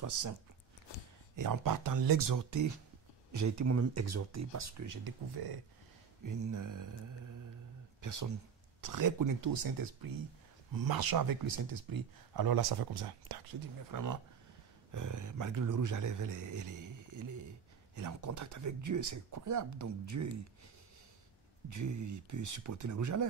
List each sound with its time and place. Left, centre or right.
0.0 s speech: right
1.3 s speech: right
6.2 s speech: right
13.9 s a man's voice: right
21.6 s speech: right